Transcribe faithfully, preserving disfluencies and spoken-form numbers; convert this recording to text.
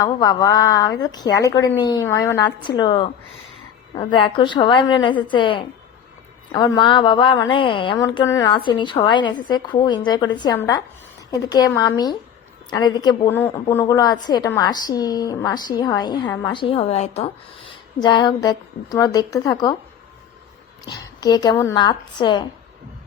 ও বাবা, আমি তো খেয়ালই করিনি মামিমা নাচছিল। দেখো সবাই মিলে নেচেছে, আমার মা বাবা মানে এমন কেউ নাচেনি, সবাই নেচেছে, খুব এনজয় করেছি আমরা। এদিকে মামি আর এদিকে বনু, বনুগুলো আছে, এটা মাসি, মাসি হয়, হ্যাঁ মাসি হবে হয়তো। যাই হোক, দেখ তোমরা দেখতে থাকো কে কেমন নাচছে।